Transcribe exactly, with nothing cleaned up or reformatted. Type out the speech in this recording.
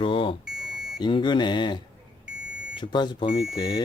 인근의 주파수 범위대에.